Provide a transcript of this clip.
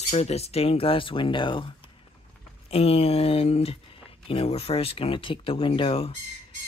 For the stained glass window. And, you know, we're first going to take the window.